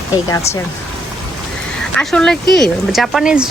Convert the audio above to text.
এই গাছের। আসলে কি জাপানিজ।